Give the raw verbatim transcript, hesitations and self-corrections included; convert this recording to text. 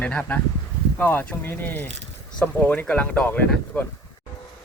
เลยนะครับนะ ก็ช่วงนี้นี่ส้มโอนี่กำลังดอกเลยนะทุกคน